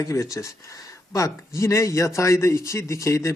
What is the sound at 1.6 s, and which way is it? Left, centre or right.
Speech, left.